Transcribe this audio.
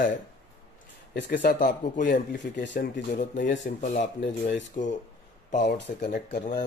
है। इसके साथ आपको कोई एम्पलीफिकेशन की ज़रूरत नहीं है, सिंपल आपने जो है इसको पावर से कनेक्ट करना है।